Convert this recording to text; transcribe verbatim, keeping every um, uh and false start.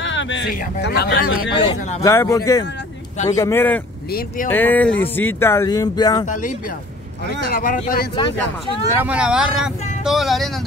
Sí, ¿Sabe por qué? Porque mire, limpio, es lisita, limpia. Está limpia. Ahorita la barra está bien sucia. Si tuviéramos la barra, toda la arena.